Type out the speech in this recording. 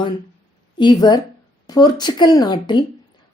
இவர் போர்ச்சுகல் நாட்டில்